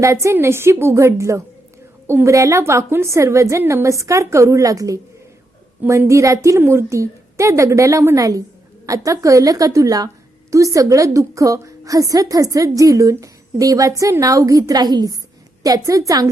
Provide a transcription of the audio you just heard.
दगडाचे नशीब उघडलं. उंबऱ्याला वाकून सर्वजण नमस्कार करू लागले. मंदिरातील मूर्ती त्या दगडाला म्हणाली, आता कळलं का तुला? तू सगळं दुःख हसत हसत झेलून देवाचं नाव घेत राहिलीस, त्याचं चांगलं.